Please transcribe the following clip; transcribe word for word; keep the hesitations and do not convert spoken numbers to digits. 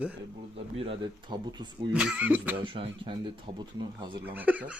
Burada bir adet tabutus uyuyorsunuz da şu an kendi tabutunu hazırlamakta.